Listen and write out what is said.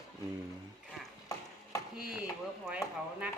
อืม ค่ะ ที่เวิร์กพอยต์เขานัด